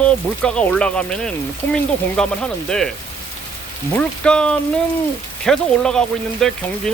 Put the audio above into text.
물가가 올라가면은 국민도 공감을 하는데 물가는 계속 올라가고 있는데 경기는